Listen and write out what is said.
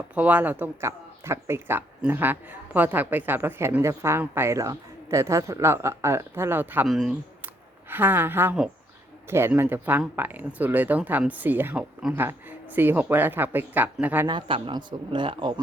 เพราะว่าเราต้องกลับถักไปกลับนะคะ พอถักไปกลับแล้วแขนมันจะฟ้างไปเหรอแต่ถ้าเราทำ5 5 6แขนมันจะฟ้างไปสุดเลยต้องทำ4 6นะคะ4 6เวลาถักไปกลับนะคะ หน้าต่ำหลังสูงแล้วออก